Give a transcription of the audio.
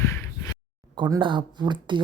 కొండ పూర్తిగా.